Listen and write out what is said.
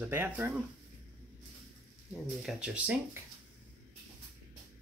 The bathroom, and you got your sink.